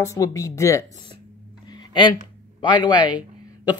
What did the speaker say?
Would be this. And by the way, the